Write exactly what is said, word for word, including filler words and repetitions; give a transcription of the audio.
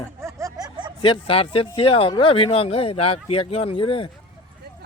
เสียดสาดเสียดเสียออกเด้อพี่น้องเอ้ยดากเปียกย้อนอยู่เด้อ